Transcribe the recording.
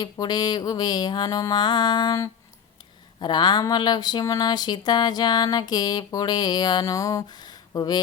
पुढे उभे हनुमान. राम लक्ष्मण सीता जानकी पुढे उभे.